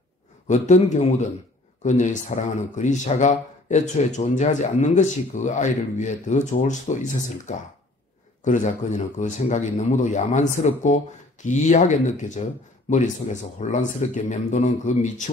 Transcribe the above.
어떤 경우든 그녀의 사랑하는 그리샤가 애초에 존재하지 않는 것이 그 아이를 위해 더 좋을 수도 있었을까? 그러자 그녀는 그 생각이 너무도 야만스럽고 기이하게 느껴져 머릿속에서 혼란스럽게 맴도는 그 미치.